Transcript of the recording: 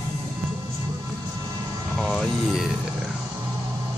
Oh yeah.